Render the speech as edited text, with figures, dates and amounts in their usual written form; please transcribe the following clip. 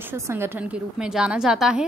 संगठन के रूप में जाना जाता है।